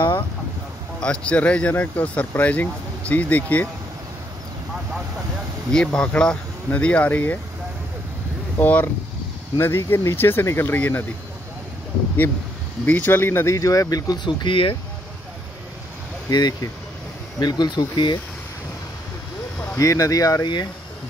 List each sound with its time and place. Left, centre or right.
1.0 s speech: centre
5.7 s speech: centre
8.5 s speech: left
12.8 s speech: left
13.6 s speech: left
14.2 s speech: left
16.3 s speech: left
19.7 s speech: left